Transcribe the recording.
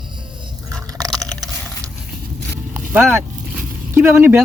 ভাই, কি ব্যাপার নি?